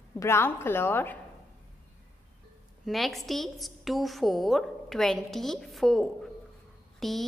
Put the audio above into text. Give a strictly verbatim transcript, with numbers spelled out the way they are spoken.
Brown color. Next is two four twenty-four. T.